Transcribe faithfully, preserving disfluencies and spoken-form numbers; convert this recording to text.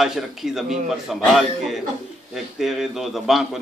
रखी ज़मीन पर संभाल के, एक तेरे दो ज़बां को।